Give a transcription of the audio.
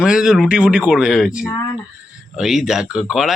আমি রুটি ফুটি করবে ভেবেছি। না না। ওই দেখো কড়াই।